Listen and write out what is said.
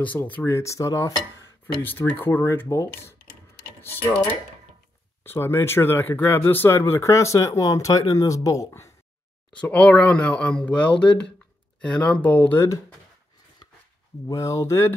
This little 3/8 stud off for these 3/4 inch bolts. So I made sure that I could grab this side with a crescent while I'm tightening this bolt. So all around now, I'm welded and I'm bolted, welded.